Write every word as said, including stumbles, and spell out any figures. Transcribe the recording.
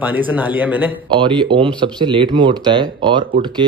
पानी से नहा लिया मैंने। और ये ओम सबसे लेट में उठता है और उठ के।